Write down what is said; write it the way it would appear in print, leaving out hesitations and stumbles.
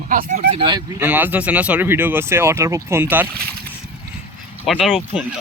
মাছ ধরছে না, sorry, video করছে। ওয়াটারপ্রুফ ফোন তার, ওয়াটারপ্রুফ ফোন তার।